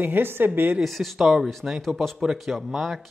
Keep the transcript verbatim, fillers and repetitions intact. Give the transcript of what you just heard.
Receber esses stories, né? Então eu posso pôr aqui, ó, Mac.